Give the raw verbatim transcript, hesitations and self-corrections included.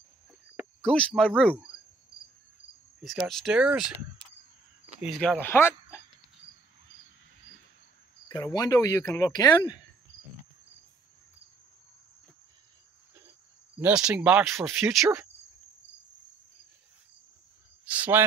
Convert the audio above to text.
Goose Maru. He's got stairs. He's got a hut. Got a window you can look in. Nesting box for future. Slant.